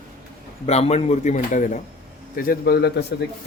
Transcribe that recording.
ब्राह्मण मूर्ती म्हणतात त्याला. त्याच्याच बाजूला तसंच एक.